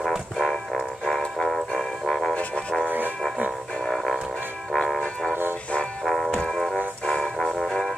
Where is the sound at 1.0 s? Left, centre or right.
Centre.